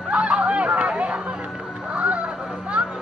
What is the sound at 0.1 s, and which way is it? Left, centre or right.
Run, right.